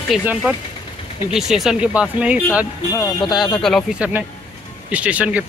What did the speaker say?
Station पर, क्योंकि station के पास में ही शायद, हाँ, बताया था कल ऑफिसर ने, स्टेशन के।